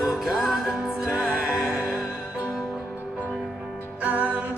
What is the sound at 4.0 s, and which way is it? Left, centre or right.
Music, right.